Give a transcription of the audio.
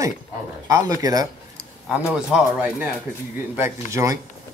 All right. I'll look it up. I know it's hard right now because you're getting back to joint.